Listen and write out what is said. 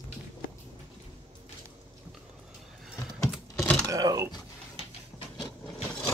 Oh.